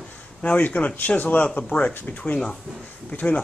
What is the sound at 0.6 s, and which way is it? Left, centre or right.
Speech, left.